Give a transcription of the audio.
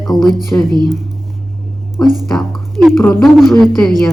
Лицьові. Ось так. І продовжуєте в'язати.